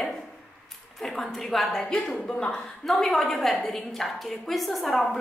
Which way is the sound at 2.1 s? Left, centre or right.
Centre.